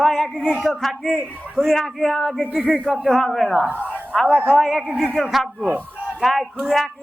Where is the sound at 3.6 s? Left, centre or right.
Right.